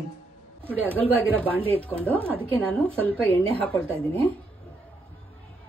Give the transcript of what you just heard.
ನೋಡಿ, ಅಗಲವಾಗಿರೋ ಬಾಣಲೆ ಇಟ್ಕೊಂಡು ಅದಕ್ಕೆ ನಾನು ಸ್ವಲ್ಪ ಎಣ್ಣೆ ಹಾಕೊಳ್ತಾ ಇದ್ದೀನಿ.